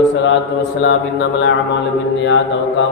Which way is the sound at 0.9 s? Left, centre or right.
Left.